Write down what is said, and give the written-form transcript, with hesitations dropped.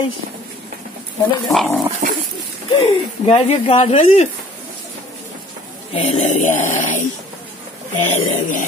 Guys ये काट रहे। Hello guys, hello guys.